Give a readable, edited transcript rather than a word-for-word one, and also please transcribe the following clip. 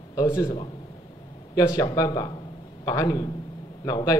而是什么？要想办法把你脑袋。